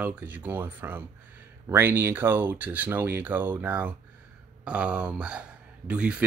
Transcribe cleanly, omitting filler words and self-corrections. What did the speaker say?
Because you're going from rainy and cold to snowy and cold now. Do he feel